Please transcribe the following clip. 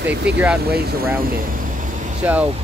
They figure out ways around it. So.